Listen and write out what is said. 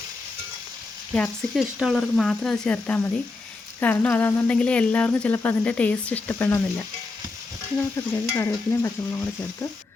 Capsicum ഇഷ്ടമുള്ളവർക്ക് മാത്രം അത് ചേർത്താൽ മതി. കാരണം അതാണെന്നുണ്ടെങ്കിൽ എല്ലാവർക്കും ചിലപ്പോൾ അതിന്റെ ടേസ്റ്റ് ഇഷ്ടപ്പെടണമെന്നില്ല. നമുക്കതിലേക്ക് കറിവേപ്പിലയും പച്ചമുളകും കൂടെ ചേർത്ത്.